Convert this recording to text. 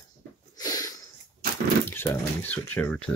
So let me switch over to